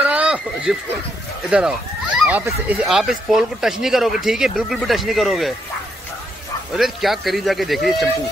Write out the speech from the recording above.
इधर आओ, आप इस पोल को टच नहीं करोगे, ठीक है? बिल्कुल भी टच नहीं करोगे। अरे क्या करी जाके देख रही है चंपू।